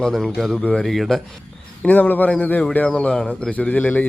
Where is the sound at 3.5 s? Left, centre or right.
Left.